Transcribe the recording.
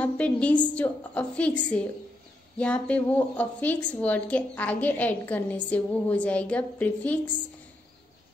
यहाँ पे डिस जो अफिक्स है, यहाँ पे वो अफिक्स वर्ड के आगे ऐड करने से वो हो जाएगा प्रीफिक्स।